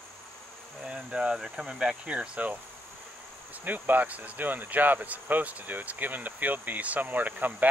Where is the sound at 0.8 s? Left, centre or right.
Centre.